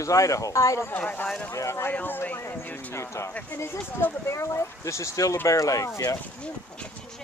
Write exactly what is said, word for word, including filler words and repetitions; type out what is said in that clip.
Is Idaho. Idaho. Idaho, Yeah. Wyoming, and Utah. Utah. And is this still the Bear Lake? This is still the Bear Lake, yeah. Beautiful.